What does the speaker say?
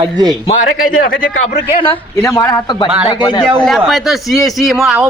મારે કહી દે જે કાબરું કે ને એને મારા હાથ પગ ભાજી મારે કહી દેવું. એટલે પછી તો સીએ સી માં આવો.